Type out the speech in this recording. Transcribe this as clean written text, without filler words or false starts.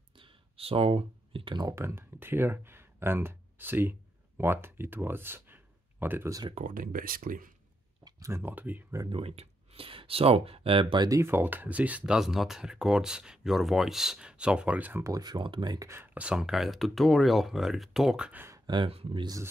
So you can open it here and see what it was recording basically, and what we were doing. So by default, this does not record your voice. So for example, if you want to make some kind of tutorial where you talk with